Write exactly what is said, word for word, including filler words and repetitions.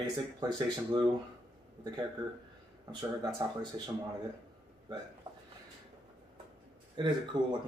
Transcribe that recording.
Basic PlayStation Blue with the character. I'm sure that's how PlayStation wanted it, but it is a cool looking.